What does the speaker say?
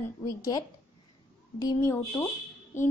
We get DMO2 in.